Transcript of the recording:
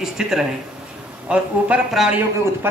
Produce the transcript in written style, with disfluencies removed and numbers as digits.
स्थित रहे और ऊपर प्राणियों के उत्पन्न।